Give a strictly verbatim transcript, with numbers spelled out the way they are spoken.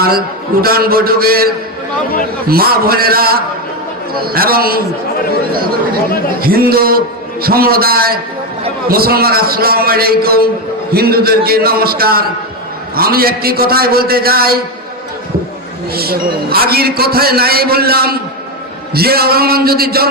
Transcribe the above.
আর উঠান বৈঠকের মা বোনেরা এবং হিন্দু সম্প্রদায়, মুসলমান, আসসালামু আলাইকুম, হিন্দুদেরকে নমস্কার। আমি একটি কথাই বলতে চাই, আগের কথায় নাই বললাম, জিয়াউর রহমান যদি জন্ম।